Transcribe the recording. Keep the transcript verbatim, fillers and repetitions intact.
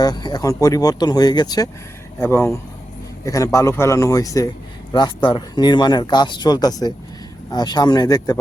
এখন পরিবর্তন হয়ে গেছে এবং এখানে বালু ফেলানো হয়েছে, রাস্তার নির্মাণের কাজ চলতেছে। সামনে দেখতে।